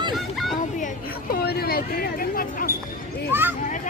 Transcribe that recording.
और बैठे।